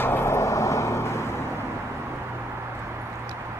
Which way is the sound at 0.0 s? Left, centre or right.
Left.